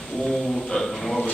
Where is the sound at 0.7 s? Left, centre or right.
Centre.